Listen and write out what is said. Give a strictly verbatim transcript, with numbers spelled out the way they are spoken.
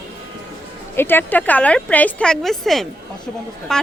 এটা একটা colour, price থাকবে সেম। পাঁচশো পঞ্চাশ টাকা।